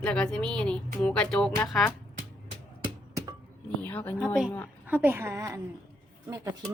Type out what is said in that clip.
แล้วก็จะมีนี่หมูกระจกนะคะ นี่เฮาก็ยั่วยั่ว เฮาไปหาอัน เม็ดกระถิน